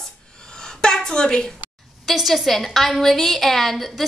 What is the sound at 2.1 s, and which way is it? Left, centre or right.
A woman's voice, centre.